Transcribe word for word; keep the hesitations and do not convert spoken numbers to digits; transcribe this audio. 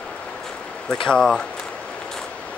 The car.